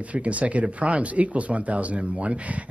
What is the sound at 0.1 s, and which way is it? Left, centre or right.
Speech, right.